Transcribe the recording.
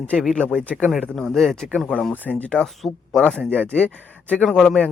வீட்டில் போய் சிக்கன் எடுத்துன்னு வந்து சிக்கன் குழம்பு செஞ்சுட்டா சூப்பராக செஞ்சாச்சு. சிக்கன் குழம்பு.